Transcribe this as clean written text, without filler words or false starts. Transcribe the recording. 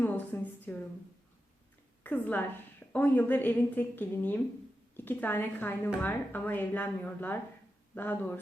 Olsun istiyorum. Kızlar, 10 yıldır evin tek geliniyim. İki tane kaynım var ama evlenmiyorlar. Daha doğrusu.